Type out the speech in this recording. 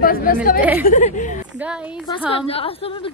बस मिलते हैं। गाइस हम।